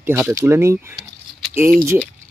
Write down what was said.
হাতে তুলে নিই, এই যে।